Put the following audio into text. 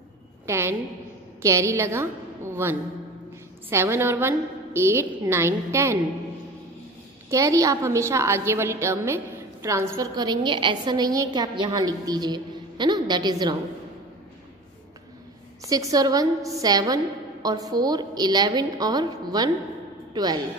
10, carry लगा 1, 7 और 1 8 9 10। Carry आप हमेशा आगे वाली टर्म में ट्रांसफ़र करेंगे, ऐसा नहीं है कि आप यहाँ लिख दीजिए, है ना, that is wrong. 6 और 1 7 और 4 11 और 1 12।